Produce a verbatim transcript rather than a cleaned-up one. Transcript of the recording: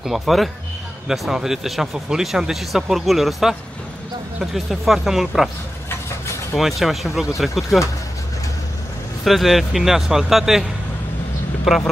Acum afară, de asta mă vedeți așa înfofolit și am decis să port gulerul ăsta, pentru că este foarte mult praf. Vă mai ziceam și în vlogul trecut că străzile fiind neasfaltate, e praf.